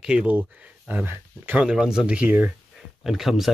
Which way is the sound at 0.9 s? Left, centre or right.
Right.